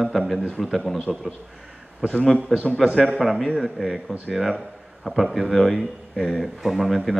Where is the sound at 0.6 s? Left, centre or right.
Centre.